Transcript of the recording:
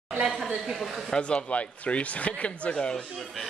Let's have those people As of like 3 seconds ago.